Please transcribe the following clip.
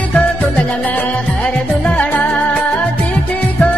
को कुलना हर दुलाड़ा।